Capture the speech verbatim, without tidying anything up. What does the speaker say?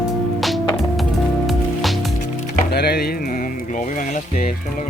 കൂട്ടുകാരെ, ഈ ഗ്ലോബി ഭയങ്കര ടേസ്റ്റുള്ള.